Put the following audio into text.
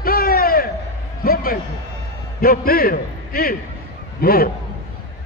The Maker. The field is yours.